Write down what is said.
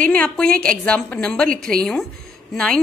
मैं आपको यहाँ एक एग्जाम्पल नंबर लिख रही हूँ, 9।